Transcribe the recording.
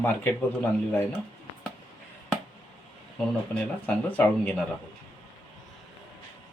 मार्केटमधून आणलेला आहे ना, म्हणून आपण याला चांगलं चाळून घेणार आहोत.